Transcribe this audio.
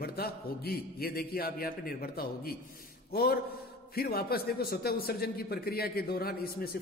निर्भरता होगी। ये देखिए आप यहाँ पे निर्भरता होगी। और फिर वापस देखो, स्वतः उत्सर्जन की प्रक्रिया के दौरान इसमें से।